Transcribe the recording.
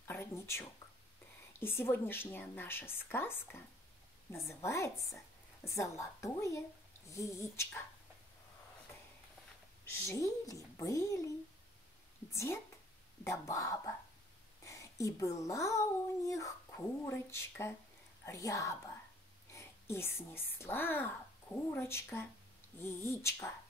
Родничок. И сегодняшняя наша сказка называется «Золотое яичко». Жили-были дед да баба, и была у них курочка ряба. И снесла курочка яичко.